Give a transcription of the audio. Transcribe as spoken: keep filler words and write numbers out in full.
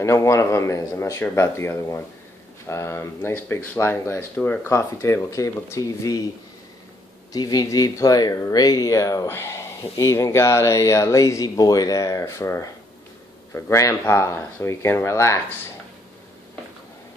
I know one of them is. I'm not sure about the other one. Um, nice big sliding glass door, coffee table, cable T V, D V D player, radio. Even got a, uh, lazy boy there for, for Grandpa so he can relax.